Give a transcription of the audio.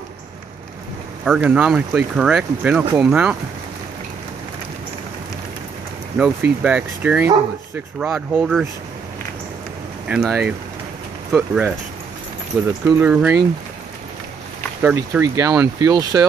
Ergonomically correct binnacle mount. No feedback steering with 6 rod holders and a footrest with a cooler ring, 33-gallon fuel cell.